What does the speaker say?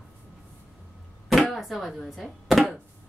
ड असा वाजवायचा आहे. ड.